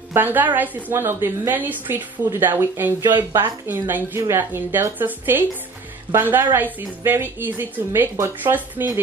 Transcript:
Banga rice is one of the many street food that we enjoy back in Nigeria in Delta State. Banga rice is very easy to make, but trust me, the